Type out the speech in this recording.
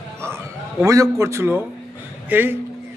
অভিযোগ করছিল এই।